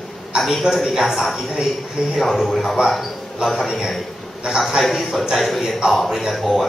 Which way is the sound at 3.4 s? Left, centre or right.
Right.